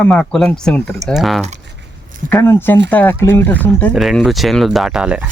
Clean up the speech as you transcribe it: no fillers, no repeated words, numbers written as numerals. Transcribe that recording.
మా కులంసే ఉంటారు కదా. ఇక్కడ నుంచి ఎంత కిలోమీటర్స్ ఉంటుంది? 2 చేన్లు దాటాలి.